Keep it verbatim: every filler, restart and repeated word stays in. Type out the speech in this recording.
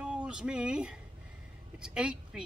Shows me it's eight feet.